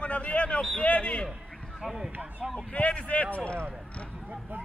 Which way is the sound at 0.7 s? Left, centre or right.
Left.